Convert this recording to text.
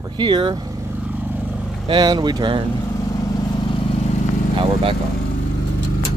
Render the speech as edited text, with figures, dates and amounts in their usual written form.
Over here, and we turn power back on.